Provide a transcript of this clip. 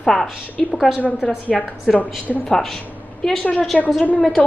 Farsz. I pokażę Wam teraz, jak zrobić ten farsz. Pierwsza rzecz, jaką zrobimy, to